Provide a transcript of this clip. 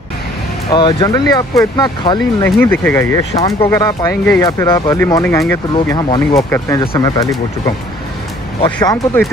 Generally आपको इतना खाली नहीं दिखेगा ये। शाम को अगर आप आएंगे या फिर आप अर्ली मॉर्निंग आएंगे तो लोग यहाँ मॉर्निंग वॉक करते हैं, जैसे मैं पहले बोल चुका हूँ। और शाम को तो